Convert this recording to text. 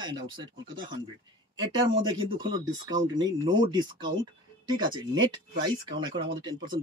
And outside Kolkata 100। এটার মধ্যে কিন্তু কোনো ডিসকাউন্ট নেই, নো ডিসকাউন্ট, ঠিক আছে? নেট প্রাইস, কারণ এখন আমাদের 10%